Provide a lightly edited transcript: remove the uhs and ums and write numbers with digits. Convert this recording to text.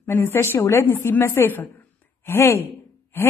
ما ننساش يا ولاد نسيب مسافة. ه. ه.